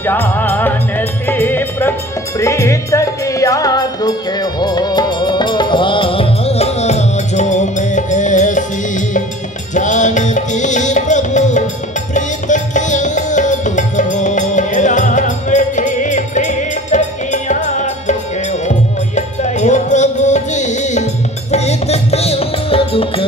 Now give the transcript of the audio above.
जानती प्रीत किया दुख हो। जो मैं ऐसी जानती प्रभु प्रीत किया दुख हो। राम जी प्रीत किया दुख हो। ओ प्रभु जी प्रीत किया दुख।